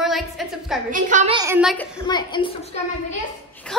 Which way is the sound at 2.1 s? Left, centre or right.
Centre.